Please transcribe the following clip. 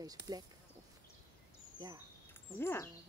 Deze plek? Of, ja, wat, Ja.